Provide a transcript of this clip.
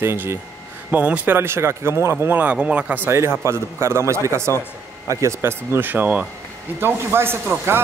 Entendi. Bom, vamos esperar ele chegar aqui. Vamos lá, vamos lá, vamos lá caçar ele, rapaziada, pro cara dar uma explicação. Aqui as peças tudo no chão, ó. Então o que vai ser trocado.